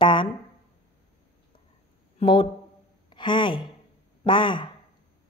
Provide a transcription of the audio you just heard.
8. 1, 2, 3.